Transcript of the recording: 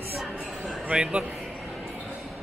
I mean, look.